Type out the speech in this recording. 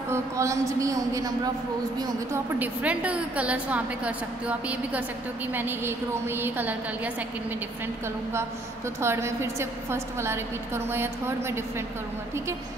Columns भी होंगे, number of rows भी होंगे, तो आप डिफरेंट कलर्स वहाँ पे कर सकते हो। आप ये भी कर सकते हो कि मैंने एक रो में ये कलर कर लिया, सेकंड में डिफरेंट करूँगा, तो थर्ड में फिर से फर्स्ट वाला रिपीट करूँगा या थर्ड में डिफरेंट करूँगा, ठीक है।